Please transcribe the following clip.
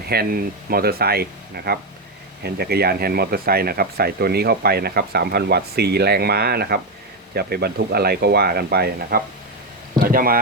แฮนด์มอเตอร์ไซค์นะครับ แฮนด์จักรยานแฮนด์มอเตอร์ไซค์นะครับ ใส่ตัวนี้เข้าไปนะครับ 3,000 วัตต์ 4 แรงม้านะครับ จะไปบรรทุกอะไรก็ว่ากันไปนะครับ เราจะมา